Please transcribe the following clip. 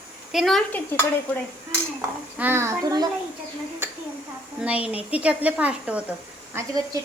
ते नॉनस्टिकची कढई कुठे? हां, तुला नाही नाही, तिच्यातले फास्ट होतं अजिबात.